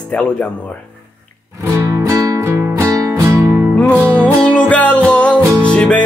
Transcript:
Castelo de Amor. Num lugar longe, bem